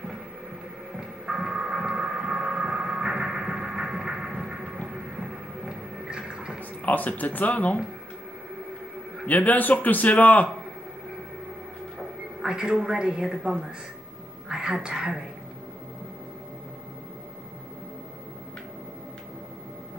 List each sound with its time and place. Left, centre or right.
0.9 s music: centre
4.8 s a sound: centre
6.8 s a man's voice: left
9.2 s a man's voice: left
12.0 s a woman's voice: centre